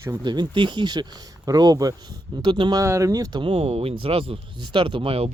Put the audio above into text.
Він тихіше робить. Тут немає ремнів, тому він зразу зі старту має.